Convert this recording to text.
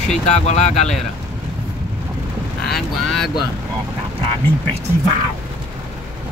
Cheio d'água lá, galera. Água, água. Volta pra mim, festival.